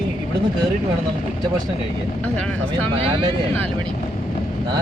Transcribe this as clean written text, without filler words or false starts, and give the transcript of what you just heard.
ഇവിടുന്ന് കയറിയിട്ട് വേണം നമുക്ക് ഉച്ചഭക്ഷണം കഴിക്കാൻ. അതാണ്. സമയം 4:30. 4 മണി.